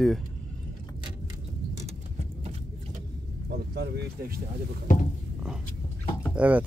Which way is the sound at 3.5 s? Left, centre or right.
Right.